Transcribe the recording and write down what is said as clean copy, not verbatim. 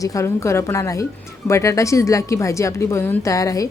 खालून करपणार नाही. बटाटा शिजला की भाजी आपली बनवून तयार आहे.